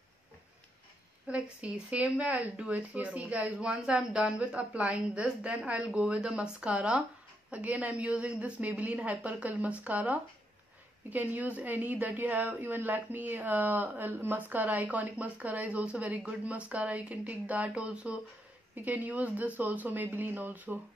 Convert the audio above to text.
Like see, same way I'll do it here. So see guys, once I'm done with applying this, then I'll go with the mascara. Again, I'm using this Maybelline Hypercurl mascara. You can use any that you have, even Lakme mascara, Iconic mascara is also very good mascara. You can take that also. You can use this also, Maybelline also.